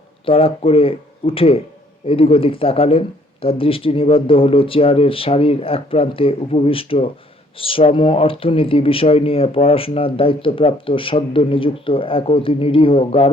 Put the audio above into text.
তড়াক করে উঠে এদিক ওদিক তাকালেন। তার দৃষ্টি নিবদ্ধ হলো চেয়ারের সারির এক প্রান্তে উপবিষ্ট শ্রম অর্থনীতি বিষয় নিয়ে পড়াশোনার দায়িত্বপ্রাপ্ত সদ্য নিযুক্ত এক অতি নিরীহ গাঢ়।